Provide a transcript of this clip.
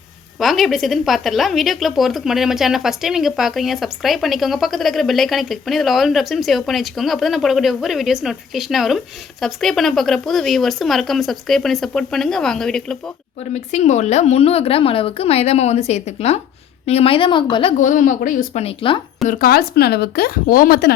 வாங்க எப்படி செய்யுதுன்னு பார்த்துடலாம். வீடியோக்குள்ளே போகிறதுக்கு முன்னாடி நம்ம channel first time நீங்கள் பார்க்குறீங்க, சப்ஸ்கிரைப் பண்ணிக்கோங்க. பக்கத்தில் இருக்கிற பெல் ஐக்கானை கிளிக் பண்ணி அதில் all option save பண்ணி வச்சுக்கோங்க. அப்போ தான் நான் போடக்கூடிய ஒவ்வொரு வீடியோஸ் நோட்டிஃபிகேஷனாக வரும். சப்ஸ்கிரைப் பண்ண பார்க்குற புது வியூவர்ஸ் மறக்காம சப்ஸ்கிரைப் பண்ணி சப்போர்ட் பண்ணுங்கள். வாங்க வீடியோக்குள்ளே போகலாம். ஒரு மிக்சிங் பவுலில் 300 கிராம் அளவுக்கு மைதா மாவு வந்து சேர்த்துக்கலாம். நீங்கள் மைதா மாவுக்கு பதிலாக கோதுமை மாவு கூட யூஸ் பண்ணிக்கலாம். ஒரு 1/4 ஸ்பூன் அளவுக்கு ஓமத்தை.